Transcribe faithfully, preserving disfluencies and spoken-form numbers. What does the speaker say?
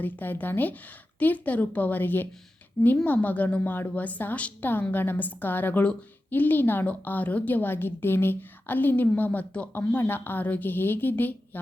ಬರಿತಾ ಇದ್ದಾನೆ ತೀರ್ಥರೂಪವರಿಗೆ. ನಿಮ್ಮ ಮಗನು ಮಾಡುವ ಸಾಷ್ಟಾಂಗ ನಮಸ್ಕಾರಗಳು. ಇಲ್ಲಿ ನಾನು ಆರೋಗ್ಯವಾಗಿದ್ದೇನೆ. ಅಲ್ಲಿ ನಿಮ್ಮ ಮತ್ತು ಅಮ್ಮನ ಆರೋಗ್ಯ ಹೇಗಿದೆ?